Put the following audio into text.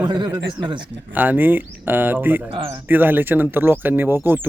वेगळं दिसणारच की. आणि ती ती झाल्याच्या नंतर लोकांनी भाऊ कौतुक.